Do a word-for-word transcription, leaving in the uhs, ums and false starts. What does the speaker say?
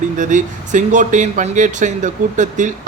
முடிந்தது. செங்கோட்டையன் பங்கேற்ற இந்த கூட்டத்தில்.